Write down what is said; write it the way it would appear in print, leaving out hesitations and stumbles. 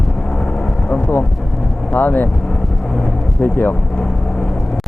그럼 또 다음에 뵐게요.